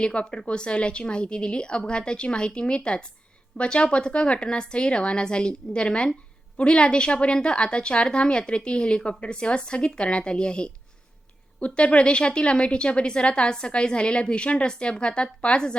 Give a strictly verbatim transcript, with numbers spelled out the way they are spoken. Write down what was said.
Helicopter कोसळल्याची माहिती दिली. अपघाताची माहिती मिळताच बचाव पथकं घटनास्थळी रवाना झाली. दरम्यान, पुढील आदेशापर्यंत आता चारधाम यात्रेतील हेलिकॉप्टर सेवा स्थगित करण्यात आली आहे. उत्तर प्रदेशातील अमेठीच्या परिसरात आज सकाळी झालेल्या भीषण रस्ते अपघातात पाच.